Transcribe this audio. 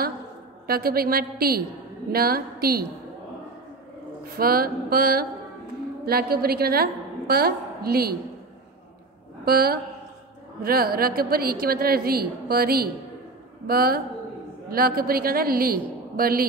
ट के ऊपर एक मात्रा टी, न टी। फ प, ल के ऊपर एक मात्रा प ली। प र, र के ऊपर ई की मात्रा री, परी। ब, ल के ऊपर ई की मात्रा ली, बली।